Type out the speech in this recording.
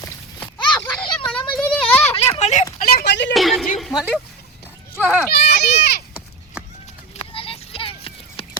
એ ભરે લે, મને મળી લે. અલે મળ્યું, અલે મળ્યું, લે જીવ મળ્યું. શું હા?